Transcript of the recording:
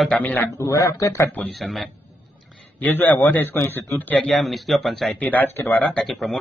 तमिलनाडु है आपके third position में। ये जो अवार्ड है इसको इंस्टीट्यूट किया गया है मिनिस्ट्री ऑफ पंचायती राज के द्वारा, ताकि प्रमोट।